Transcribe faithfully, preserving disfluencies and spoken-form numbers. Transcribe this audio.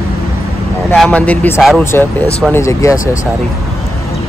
એટલે આ મંદિર બી સારું છે, બેસવાની જગ્યા છે સારી.